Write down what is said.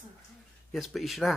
Yes, but you should ask.